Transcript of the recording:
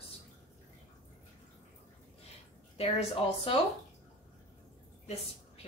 There is also this.